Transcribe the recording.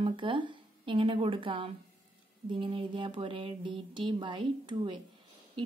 നമുക്ക് എങ്ങനെ കൊടുക്കാം? ഇതിങ്ങനെ എഴുതിയാൽ പോരെ, dt by 2a. ഈ